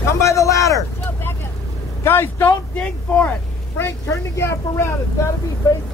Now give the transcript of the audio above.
Come by the ladder. Guys, don't dig for it. Frank, turn the gaff around. It's got to be facing.